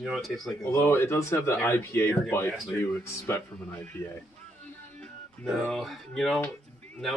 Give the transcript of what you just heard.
You know what it tastes like? Although it does have that IPA bite that you would expect from an IPA. No, you know, now.